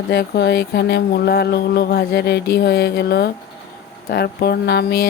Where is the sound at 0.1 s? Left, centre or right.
Left.